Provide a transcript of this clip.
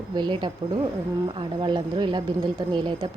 వెళ్ళేటప్పుడు ఆడవాళ్ళందరూ ఇలా బిందెలతో నీళ్ళైతే.